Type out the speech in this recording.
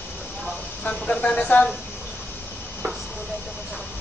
San, pegang tangannya, San.